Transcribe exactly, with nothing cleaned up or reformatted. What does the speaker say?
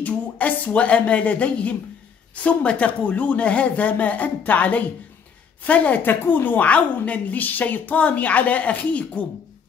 أسوأ ما لديهم ثم تقولون هذا ما أنت عليه، فلا تكونوا عونا للشيطان على أخيكم.